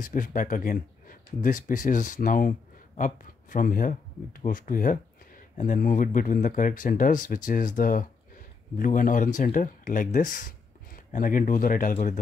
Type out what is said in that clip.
This piece back again. So this piece is now up from here, it goes to here, and then move it between the correct centers, which is the blue and orange center, like this, and again do the right algorithm.